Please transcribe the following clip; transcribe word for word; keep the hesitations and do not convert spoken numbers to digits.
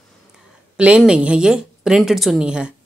Plane नहीं है, ये प्रिंटेड चुन्नी है।